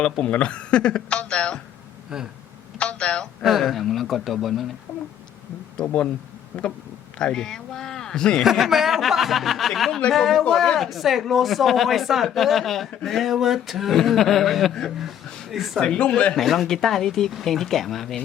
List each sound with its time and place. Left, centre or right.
0.3 s speech: left
2.1 s speech: centre
2.7 s speech: left
3.6 s speech: centre
4.9 s speech: left
5.7 s speech: left
6.5 s speech: right
7.2 s a man's voice: centre
8.4 s speech: centre
15.8 s speech: centre
16.3 s speech: centre